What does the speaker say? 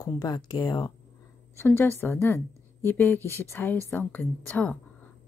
공부할게요. 손절선은 224일선 근처.